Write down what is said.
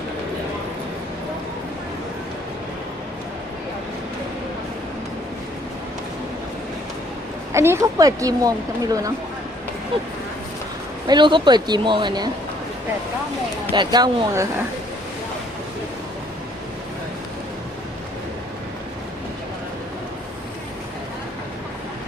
อันนี้เขาเปิดกี่โมงก็ไม่รู้เนาะ ไม่รู้เขาเปิดกี่โมงอันเนี้ย 8-9 โมง 8-9 โมงเลยค่ะ